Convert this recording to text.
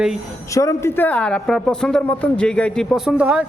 এই শোরুমটিতে। আর আপনার পছন্দের মতন যে গাড়িটি পছন্দ হয়।